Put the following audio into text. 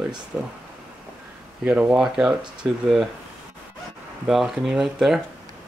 Place though. You got to walk out to the balcony right there.